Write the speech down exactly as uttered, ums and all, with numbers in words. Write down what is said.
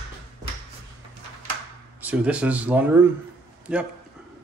So this is laundry room. Yep.